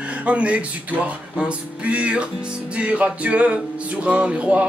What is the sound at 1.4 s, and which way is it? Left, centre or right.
Speech, right.